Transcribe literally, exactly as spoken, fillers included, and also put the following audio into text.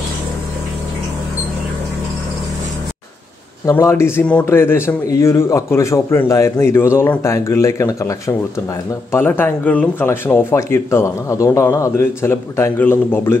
നമ്മൾ ആ D C motor ഏകദേശം ഈ ഒരു അക്വേറിയം ഷോപ്പിൽ ഉണ്ടായിരുന്ന ഇരുപതോളം ടാങ്കുകളിലേക്കാണ് കണക്ഷൻ കൊടുത്തിട്ടുണ്ടായിരുന്നത്. പല ടാങ്കുകളിലും കണക്ഷൻ ഓഫാക്കി ഇട്ടതാണ്. അതുകൊണ്ടാണ് അതിൽ ചില ടാങ്കുകളിലൊന്നും ബബിൾ.